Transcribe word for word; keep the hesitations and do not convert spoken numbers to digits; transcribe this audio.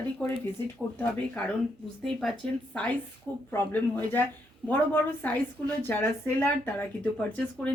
করে ভিজিট করতে হবে, কারণ বুঝতেই পারছেন সাইজ খুব প্রবলেম হয়ে যায়। বড় বড় সাইজগুলো যারা সেলার তারা কিন্তু পারচেস করে।